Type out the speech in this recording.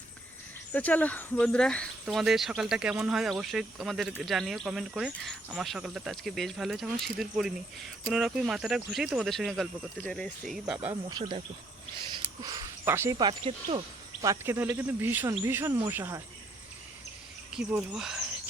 তো চলো বন্ধুরা, তোমাদের সকালটা কেমন হয় অবশ্যই আমাদের জানিও কমেন্ট করে। আমার সকালটা তো আজকে বেশ ভালো হয়েছে, এখন সিঁদুর পরিনি, কোনো রকম মাথাটা ঘষেই তোমাদের সঙ্গে গল্প করতে চলে এসেছি। এই বাবা মশা দেখো, পাশেই পাট ক্ষেত তো, পাট ক্ষেত হলে কিন্তু ভীষণ ভীষণ মশা হয়, কি বলবো।